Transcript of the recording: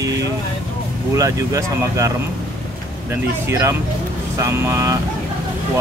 Gula juga sama garam dan disiram sama kuah.